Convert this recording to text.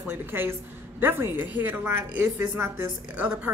The case. Definitely in your head a lot. If it's not this other person.